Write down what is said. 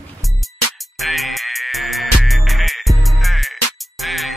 Hey, hey, hey, hey.